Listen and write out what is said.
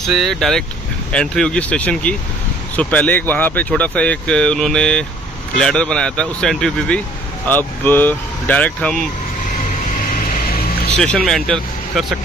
से direct entry होगी station की। सो पहले एक वहाँ पे छोटा सा एक उन्होंने लैडर बनाया था, उससे एंट्री होती थी। अब डायरेक्ट हम स्टेशन में एंटर कर सकते।